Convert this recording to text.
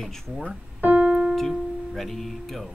Page 4, 2, ready, go.